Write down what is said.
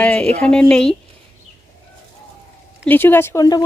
এখানে নেই। লিচু গাছ কোনটা?